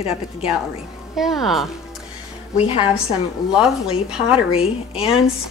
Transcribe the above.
It up at the gallery. Yeah. We have some lovely pottery and